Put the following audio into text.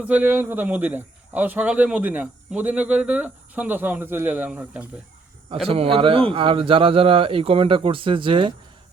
চলে গেলেন কোথায়? মদিনা। আবার সকালে Medina, Medina করে সন্ধ্যার সময় আপনি চলে যাবেন আপনার ক্যাম্পে। আচ্ছা মামা, আর যারা যারা এই কমেন্টটা করছে যে